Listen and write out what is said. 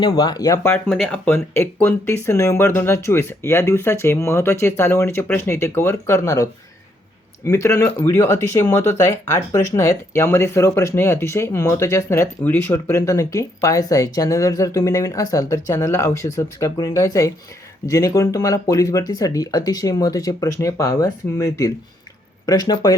नववा या पार्टमध्ये आपण 29 नोव्हेंबर 2024 या दिवसाचे महत्त्वाचे चालू होण्याचे प्रश्न इथे कव्हर करणार आहोत. मित्रांनो, व्हिडिओ अतिशय महत्त्वाचा आहे. आठ प्रश्न आहेत, यामध्ये सर्व प्रश्न हे अतिशय महत्त्वाचे असणार आहेत. व्हिडिओ शेवटपर्यंत नक्की पाहायचा आहे. चॅनलवर जर तुम्ही नवीन असाल तर चॅनलला अवश्य सबस्क्राईब करून घ्यायचं आहे, जेणेकरून तुम्हाला पोलीस भरतीसाठी अतिशय महत्त्वाचे प्रश्न पाहावयास मिळतील. प्रश्न पहिला.